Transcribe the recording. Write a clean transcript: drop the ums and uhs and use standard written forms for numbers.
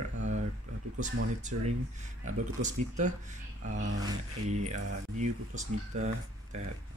Glucose monitoring blood glucose meter, a new glucose meter that